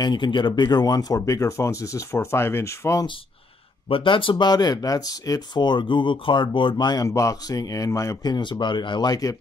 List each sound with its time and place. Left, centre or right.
0.0 s speech: left
0.7 s speech: left
4.0 s speech: left
5.5 s speech: left
7.1 s speech: left
8.2 s speech: left